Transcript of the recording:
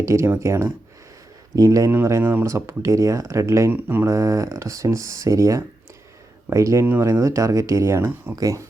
Area ഒക്കെയാണ്. Green line എന്ന് പറയുന്നത് നമ്മുടെ support area, red line നമ്മുടെ resistance area, white line എന്ന് പറയുന്നത് ടാർഗറ്റ് ഏരിയ ആണ്. ഓക്കെ.